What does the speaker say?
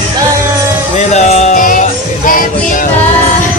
Milo. Happy.